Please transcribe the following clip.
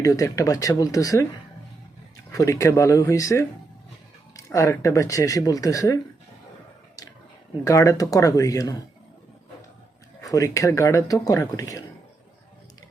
ভিডিওতে একটা বাচ্চা বলতেছে পরীক্ষা ভালোই হয়েছে, আর একটা বাচ্চা এসে বলতেছে গার্ড এত কড়াকড়ি কেন, পরীক্ষার গার্ড এত কড়াকড়ি কেন?